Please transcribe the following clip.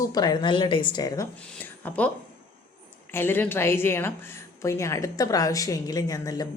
സൂപ്പറായിരുന്നു, നല്ല ടേസ്റ്റായിരുന്നു. അപ്പോൾ എല്ലാവരും ട്രൈ ചെയ്യണം. അപ്പോൾ ഇനി അടുത്ത പ്രാവശ്യമെങ്കിലും ഞാൻ നല്ല